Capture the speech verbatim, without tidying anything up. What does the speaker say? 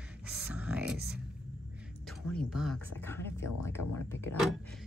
Size, twenty bucks. I kind of feel like I want to pick it up.